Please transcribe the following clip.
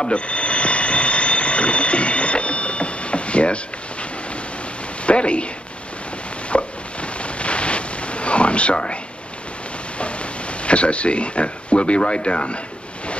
Yes? Betty! What? Oh, I'm sorry. Yes, I see. We'll be right down.